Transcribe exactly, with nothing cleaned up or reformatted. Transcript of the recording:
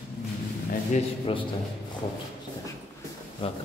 А здесь просто вход, скажем, в окно.